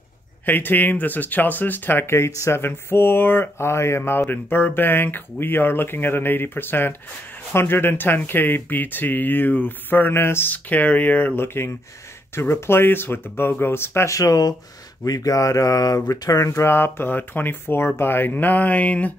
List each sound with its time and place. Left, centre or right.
0.5 s speech: left
2.0 s speech: left
10.5 s speech: left
11.4 s speech: left
14.1 s speech: left
16.6 s speech: left